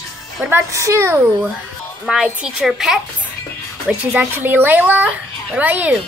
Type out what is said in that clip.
What about you? My teacher pet, which is actually Layla. What about you?